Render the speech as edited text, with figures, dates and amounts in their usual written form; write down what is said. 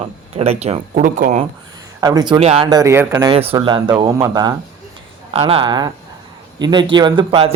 கிடைக்கும், கொடுக்கும் அப்படி சொல்லி ஆண்டவர் ஏற்கனவே சொல்ல அந்த உவமை தான். ஆனால் இன்றைக்கி வந்து.